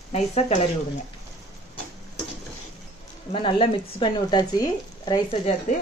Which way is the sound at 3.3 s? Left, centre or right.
Left.